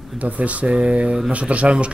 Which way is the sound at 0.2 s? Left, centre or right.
Right.